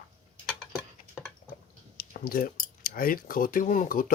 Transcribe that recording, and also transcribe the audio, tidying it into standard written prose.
이제 어떻게 보면 그것도.